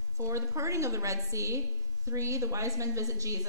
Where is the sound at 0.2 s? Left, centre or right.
Right.